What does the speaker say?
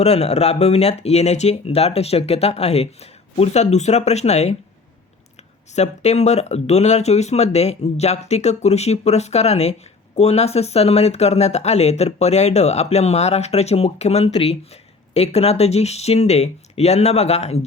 धोरण राबविण्यात येण्याची दाट शक्यता आहे. पुढचा दुसरा प्रश्न आहे, सप्टेंबर 2024मध्ये जागतिक कृषी पुरस्काराने कोणास सन्मानित करण्यात आले? तर पर्याय ड, आपल्या महाराष्ट्राचे मुख्यमंत्री एकनाथजी शिंदे यांना बघा.